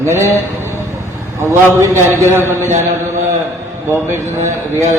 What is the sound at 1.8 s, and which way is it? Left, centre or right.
Speech, right.